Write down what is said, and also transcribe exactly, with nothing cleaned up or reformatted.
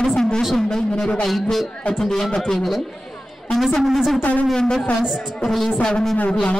സന്തോഷമുണ്ട് ഇങ്ങനെ ഒരു വൈബ് അറ്റൻഡ് ചെയ്യാൻ പറ്റിയതിൽ. എന്നെ സംബന്ധിച്ചിടത്തോളം ഇത് എന്റെ ഫസ്റ്റ് റിലീസ് ആവുന്ന മൂവിയാണ്.